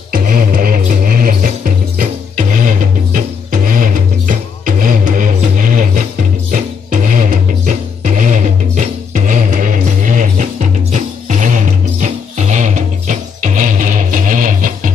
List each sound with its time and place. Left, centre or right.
0.1 s music: right